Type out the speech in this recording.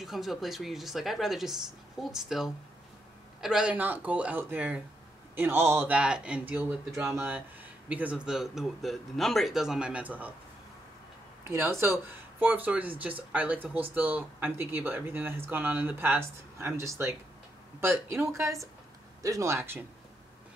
You come to a place where you're just like, I'd rather just hold still. I'd rather not go out there in all that and deal with the drama because of the number it does on my mental health. You know, so Four of Swords is just, I like to hold still. I'm thinking about everything that has gone on in the past. I'm just like, but you know what, guys? There's no action.